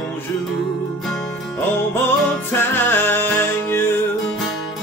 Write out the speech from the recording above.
Joue aux montagnes.